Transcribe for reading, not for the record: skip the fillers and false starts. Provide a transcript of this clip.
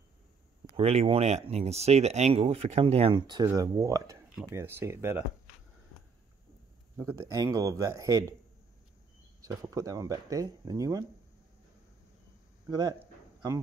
Really worn out. And you can see the angle. If we come down to the white, you might be able to see it better. Look at the angle of that head. So if I put that one back there, the new one, look at that.